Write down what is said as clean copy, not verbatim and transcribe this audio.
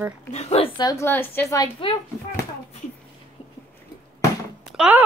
That was so close, just like. Oh!